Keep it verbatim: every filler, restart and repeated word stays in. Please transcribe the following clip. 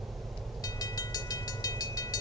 (no speech)